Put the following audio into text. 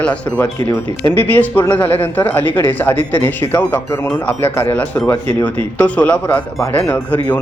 सुरुवात केली होती. MBBS पूर्ण झाल्यानंतर अलीकडेच आदित्यने शिकाऊ डॉक्टर म्हणून आपल्या कार्याला सुरुवात केली होती. तो सोलापुरात भाड्यानं घर घेऊन.